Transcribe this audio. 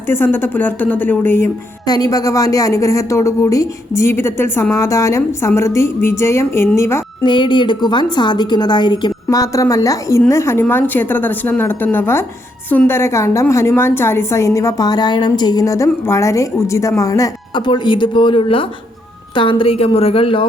സത്യസന്ധത പുലർത്തുന്നതിലൂടെയും ശനി ഭഗവാന്റെ അനുഗ്രഹത്തോടുകൂടി ജീവിതത്തിൽ സമാധാനം, സമൃദ്ധി, വിജയം എന്നിവ നേടിയെടുക്കുവാൻ സാധിക്കുന്നതായിരിക്കും. മാത്രമല്ല, ഇന്ന് ഹനുമാൻ ക്ഷേത്ര ദർശനം നടത്തുന്നവർ സുന്ദരകാണ്ഡം, ഹനുമാൻ ചാലിസ എന്നിവ പാരായണം ചെയ്യുന്നതും വളരെ ഉചിതമാണ്. അപ്പോൾ ഇതുപോലുള്ള താന്ത്രിക മുറകൾ, ലോ